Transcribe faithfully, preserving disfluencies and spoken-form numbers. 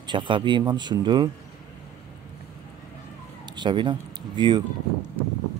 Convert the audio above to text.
Jaga bi eman sundur, sabi na view.